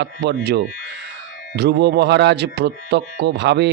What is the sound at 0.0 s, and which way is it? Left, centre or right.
Speech, right.